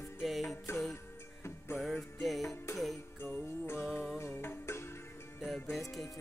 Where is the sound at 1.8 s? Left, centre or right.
Centre.